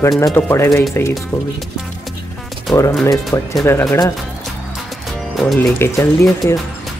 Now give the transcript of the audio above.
रगड़ना तो पड़ेगा ही सही इसको भी। और हमने इसको अच्छे से रगड़ा और लेके चल दिए फिर।